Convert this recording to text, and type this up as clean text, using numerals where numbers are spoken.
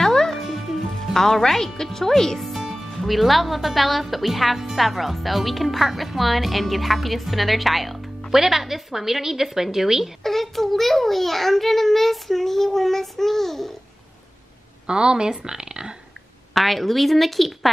Luvabella? Mm-hmm. All right, good choice. We love Luvabellas, but we have several, so we can part with one and give happiness to another child. What about this one? We don't need this one, do we? But it's Louie. I'm gonna miss him and he will miss me. Oh, Miss Maya. All right, Louie's in the keep